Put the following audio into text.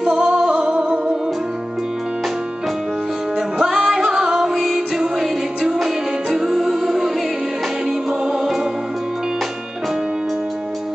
For? Then why are we doing it, doing it, doing it anymore?